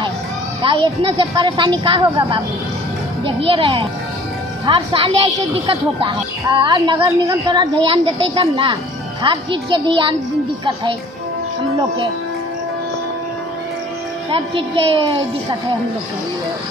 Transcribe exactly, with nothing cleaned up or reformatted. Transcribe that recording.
है। क्या इतने से परेशानी का होगा बाबू, देखिए रहे हैं हर साल ऐसे दिक्कत होता है। और नगर निगम थोड़ा ध्यान देते तब ना, हर चीज़ के ध्यान दिक्कत है हम लोग के, सब चीज़ के दिक्कत है हम लोग के।